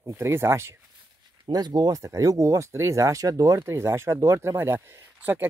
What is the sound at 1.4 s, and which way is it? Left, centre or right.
Speech, right.